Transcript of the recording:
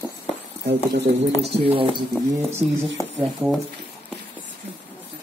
Held the number of winners, 2-year-olds in the year season record.